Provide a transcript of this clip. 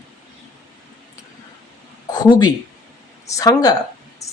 খুবই, সাঙ্গা।